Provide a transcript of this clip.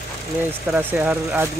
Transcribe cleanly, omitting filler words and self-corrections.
में इस तरह से हर आदमी।